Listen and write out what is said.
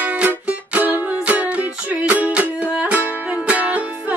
Gone was any trace of you. I think I'm